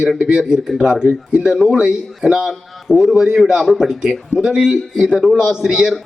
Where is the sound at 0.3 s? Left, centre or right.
Right.